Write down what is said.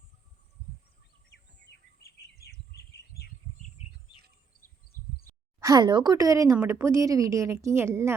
Hello കൂട്ടുകാരെ, നമ്മുടെ പുതിയൊരു വീഡിയോയിലേക്ക്.